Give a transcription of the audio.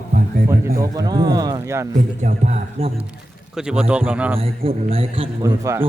ฝนสิตกบ่น้อ ย่าน เป็นเจ้าภาพนำ คือสิบ่ตกดอกเนาะครับ หลายคนหลายคัน ฝนฟ้า